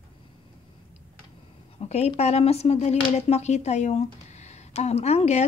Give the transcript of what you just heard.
Okay, para mas madali ulit makita yung angle.